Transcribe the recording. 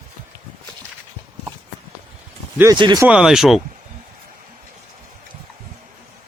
Диви, телефона знайшов.